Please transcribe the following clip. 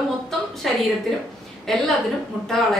മൊത്തം ശരീരത്തിനും എല്ലാത്തിനും മുട്ട വളരെ